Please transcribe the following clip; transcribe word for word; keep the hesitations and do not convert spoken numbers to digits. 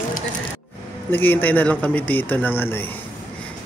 Naghihintay na lang kami dito ng ano eh.